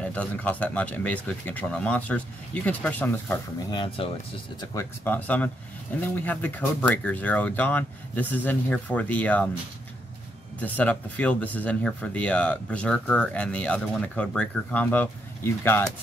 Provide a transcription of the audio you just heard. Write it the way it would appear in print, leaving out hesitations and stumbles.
It doesn't cost that much, and basically if you control no monsters, you can special summon this card from your hand, so it's a quick spot summon. And then we have the Codebreaker Zero Dawn. This is in here for the to set up the field. This is in here for the Berserker and the other one, the Codebreaker combo. You've got